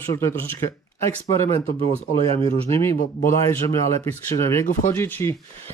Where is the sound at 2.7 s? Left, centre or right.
Centre.